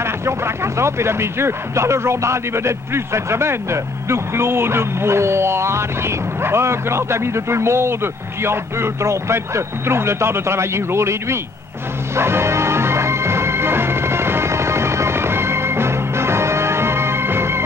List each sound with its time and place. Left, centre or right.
0.7 s a man's voice: right
12.2 s music: right